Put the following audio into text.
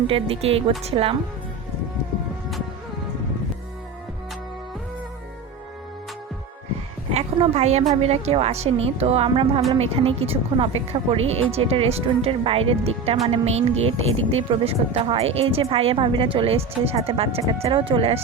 রেস্টুরেন্টের দিকে এগোচ্ছিলাম। এখনও ভাইয়া ভাবিরা কেউ আসেনি, তো আমরা ভাবলাম এখানে কিছুক্ষণ অপেক্ষা করি। এই যে এটা রেস্টুরেন্টের বাইরের দিকটা, মানে মেইন গেট, এদিক দিয়ে প্রবেশ করতে হয়। এই যে ভাইয়া ভাবিরা চলে এসছে, সাথে বাচ্চা কাচ্চারাও চলে আসছে।